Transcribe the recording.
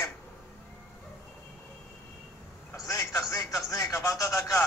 תחזיק, תחזיק, תחזיק, עברת דקה.